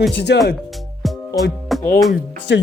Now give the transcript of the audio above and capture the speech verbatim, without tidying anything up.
진짜 어, 어 진짜.